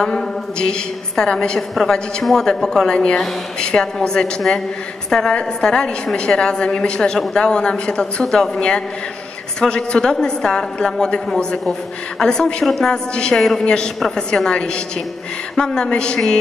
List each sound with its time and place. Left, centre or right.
0.0 s a woman's voice: centre
5.3 s a woman's voice: centre
13.1 s a woman's voice: centre
13.4 s a woman's voice: centre
14.1 s a woman's voice: centre